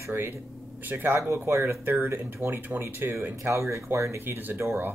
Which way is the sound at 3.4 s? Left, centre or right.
Right.